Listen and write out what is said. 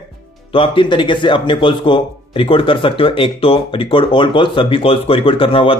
तो आप तीन तरीके से अपने कॉल्स को रिकॉर्ड कर सकते हो। एक तो record all calls, सभी कॉल्स को रिकॉर्ड करना हुआ।